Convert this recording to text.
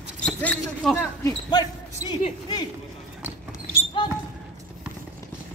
Dito gitna. Mark! C! C!